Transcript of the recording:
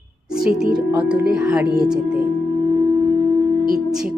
স্মৃতির অতলে হারিয়ে যেতে। ইচ্ছে।